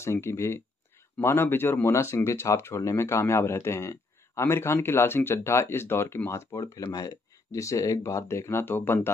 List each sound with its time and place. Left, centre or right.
0.0 s speech: left
1.9 s speech: left
6.9 s speech: left